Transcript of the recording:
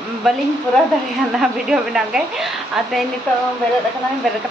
ᱵᱟᱹᱞᱤᱧ ᱯᱩᱨᱟᱹᱣ ᱫᱟᱲᱮᱭᱟᱫᱟ ᱵᱷᱤᱰᱤᱭᱳ ᱵᱮᱱᱟᱣ ᱜᱮ᱾ ᱟᱨ ᱛᱮᱦᱮᱧ ᱱᱤᱛᱚᱜ ᱵᱮᱨᱮᱫ ᱟᱠᱟᱱᱟᱞᱤᱧ, ᱵᱮᱨᱮᱫ ᱠᱟᱛᱮ᱾